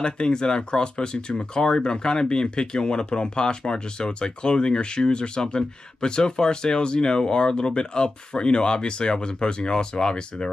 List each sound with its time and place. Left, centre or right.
0.0 s speech: left